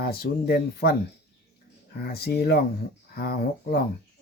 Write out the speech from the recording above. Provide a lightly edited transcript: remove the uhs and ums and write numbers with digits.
50เด่นฟัน 54ล่อง 56ล่อง